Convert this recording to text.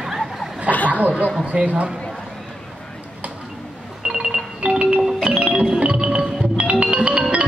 สักสามหนลูก โอเคครับ